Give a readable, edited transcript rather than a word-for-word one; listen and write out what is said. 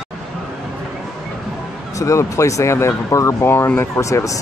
So the other place they have a Burger Bar, and then of course they have a